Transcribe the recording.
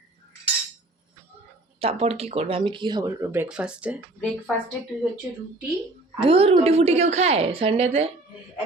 তারপর কি করবে? আমি কি খাবো ব্রেকফাস্টে? ব্রেকফাস্টে তুই হচ্ছে রুটি। ধুর, রুটি ফুটি কেউ খায় সানডেতে?